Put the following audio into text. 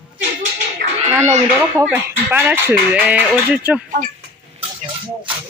Nó lồng đó nó khó vậy, ba đã xử ô chứ cho.